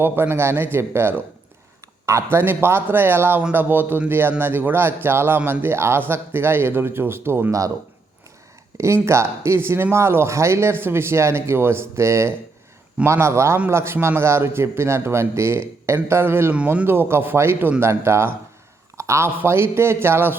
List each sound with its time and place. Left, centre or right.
0.0 s speech: right
9.0 s speech: right
18.9 s a sound: right
19.4 s speech: right